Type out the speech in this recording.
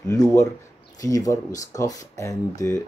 Lower fever with cough and.